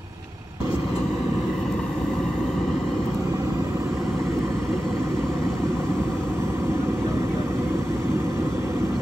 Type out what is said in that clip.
(no speech)